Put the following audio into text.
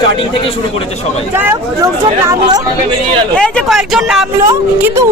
Starting থেকে শুরু করেছে সবাই। যাই হোক, লোকজন নামলো, এই যে কয়েকজন নামলো, কিন্তু।